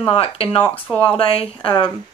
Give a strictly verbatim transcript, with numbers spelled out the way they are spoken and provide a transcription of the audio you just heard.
Like in Knoxville all day. Um,